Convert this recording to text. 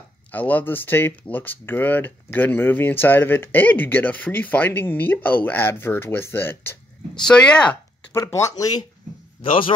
I love this tape. Looks good. Good movie inside of it. And you get a free Finding Nemo advert with it. So yeah, to put it bluntly, those are